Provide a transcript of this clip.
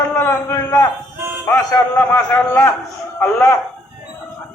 আলহামদুলিল্লাহ, মাশাআল্লাহ, মাশাআল্লাহ, আল্লাহ।